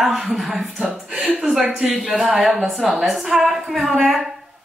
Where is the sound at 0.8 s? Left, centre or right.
Right; by 4.3 s centre.